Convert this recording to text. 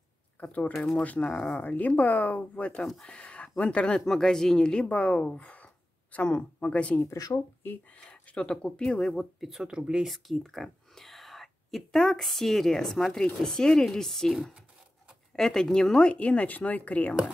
которые можно либо в интернет-магазине, либо в самом магазине пришел и что-то купил, и вот 500 рублей скидка. Итак, серия, смотрите, серия Лиси. Это дневной и ночной кремы.